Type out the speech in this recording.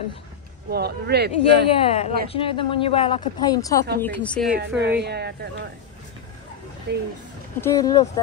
What, the rib? Yeah, yeah. Like, do you know them when you wear like a plain top and you can see it through? Yeah, I don't like these. I do love